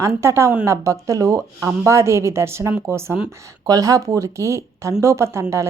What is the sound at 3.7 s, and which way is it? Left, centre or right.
A woman's voice, right.